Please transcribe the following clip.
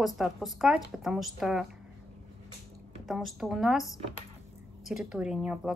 Просто отпускать, потому что у нас территория не